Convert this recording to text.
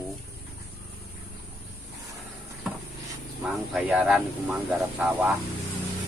Mang bayaran iku mang garap sawah.